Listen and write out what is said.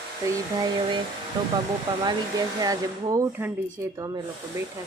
તો એ ભાઈ હવે ટોપા બોપામાં આવી ગયા છે. આજે બહુ ઠંડી છે તો અમે લોકો બેઠા.